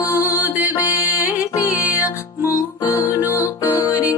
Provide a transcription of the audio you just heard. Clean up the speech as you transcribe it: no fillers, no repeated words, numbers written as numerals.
বেলিয়া মগন করি।